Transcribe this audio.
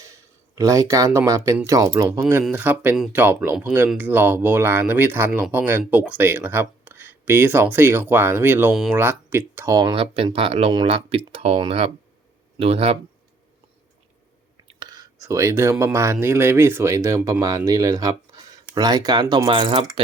รายการต่อมาเป็นจอบหลวงพ่อเงินนะครับ เป็นจอบหลวงพ่อเงินหล่อโบราณนะพี่ทันหลวงพ่อเงินปลุกเสกนะครับ ปี24กว่าๆนะพี่ลงรักปิดทองนะครับ เป็นพระลงรักปิดทองนะครับ ดูนะครับ สวยเดิมประมาณนี้เลยพี่สวยเดิมประมาณนี้เลยนะครับ รายการต่อมานะครับ